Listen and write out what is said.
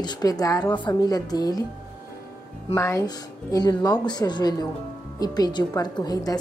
Eles pegaram a família dele, mas ele logo se ajoelhou e pediu para que o rei desse